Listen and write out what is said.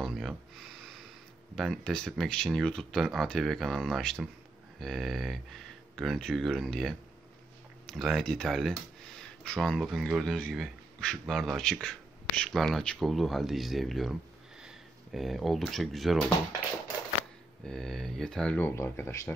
Almıyor. Ben test etmek için YouTube'dan ATV kanalını açtım. Görüntüyü görün diye. Gayet yeterli. Şu an bakın gördüğünüz gibi ışıklar da açık. Işıklarla açık olduğu halde izleyebiliyorum. Oldukça güzel oldu. Yeterli oldu arkadaşlar.